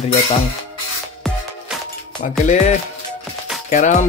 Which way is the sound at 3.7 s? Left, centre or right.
Left.